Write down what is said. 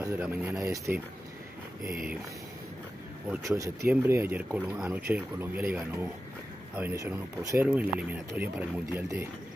De la mañana de este 8 de septiembre. Anoche Colombia le ganó a Venezuela 1-0 en la eliminatoria para el Mundial de